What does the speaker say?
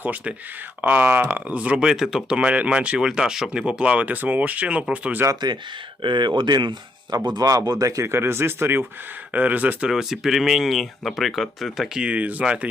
Кошти, а зробити, тобто менший вольтаж, щоб не поплавити саму вощину, просто взяти один або два, або декілька резисторів. Резистори оці перемінні, наприклад, такі, знаєте,